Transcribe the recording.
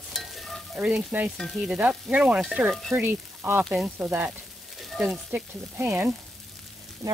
Everything's nice and heated up. You're going to want to stir it pretty often so that it doesn't stick to the pan. Now